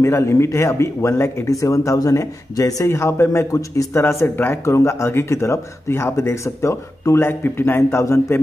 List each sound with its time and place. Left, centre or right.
0.0 s speech: left